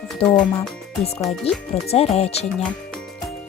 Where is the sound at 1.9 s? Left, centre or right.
Left.